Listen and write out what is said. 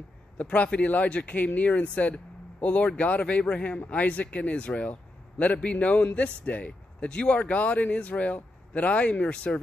The prophet Elijah came near and said, O Lord God of Abraham, Isaac, and Israel, let it be known this day that you are God in Israel, that I am your servant.